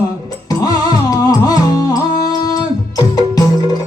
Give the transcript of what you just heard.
ಆ.